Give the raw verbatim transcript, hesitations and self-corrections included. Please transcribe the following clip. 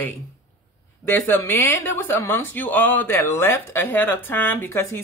There's a man that was amongst you all that left ahead of time because he